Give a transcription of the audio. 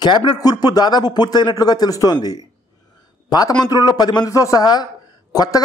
Cabinet కూర్పు దాదాపు పూర్తయినట్లుగా తెలుస్తోంది. పాత మంత్రుల్లో 10 మందితో సహా కొత్తగా